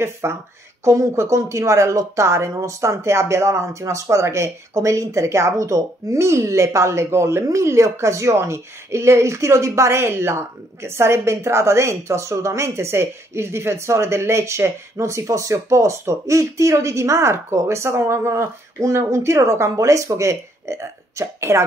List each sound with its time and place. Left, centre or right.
0.0 s a woman's voice: right